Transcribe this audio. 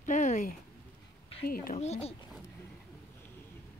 เลย นี่ดอก นี้อีก